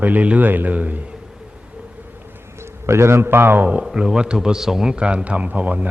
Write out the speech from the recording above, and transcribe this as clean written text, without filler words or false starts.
ไปเรื่อยๆเลย เพราะฉะนั้นเป้าหรือวัตถุประสงค์การทำภาวนา